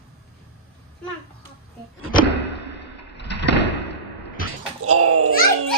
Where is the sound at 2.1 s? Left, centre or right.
Left.